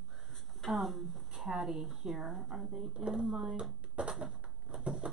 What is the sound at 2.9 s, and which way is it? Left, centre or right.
Speech, right.